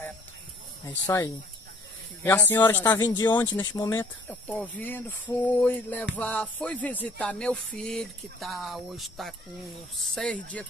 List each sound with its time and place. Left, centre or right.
0.8 s speech: centre
6.1 s music: centre